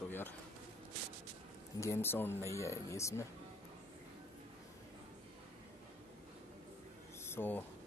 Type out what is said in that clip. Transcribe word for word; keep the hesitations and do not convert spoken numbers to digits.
तो यार game sound नहीं आएगी इसमें। सो।